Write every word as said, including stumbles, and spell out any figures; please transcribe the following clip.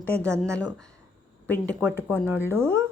అంటే జొన్నలు పిండి కొట్టుకోనోళ్ళు.